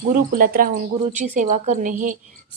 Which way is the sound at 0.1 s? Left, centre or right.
Right.